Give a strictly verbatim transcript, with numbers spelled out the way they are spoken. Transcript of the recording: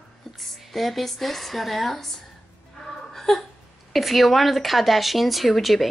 It's their business, not ours. If you're one of the Kardashians, who would you be?